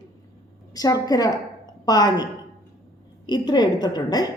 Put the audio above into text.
ശർക്കര പാനി ഇത്ര എടുത്തിട്ടുണ്ട്.